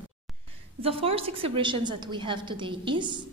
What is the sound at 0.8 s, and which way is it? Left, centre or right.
A woman's voice, centre.